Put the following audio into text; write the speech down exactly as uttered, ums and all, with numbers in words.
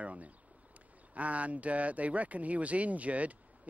On him. And uh, they reckon he was injured.